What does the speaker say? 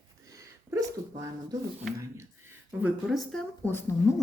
Приступаємо до виконання. Використаємо основну.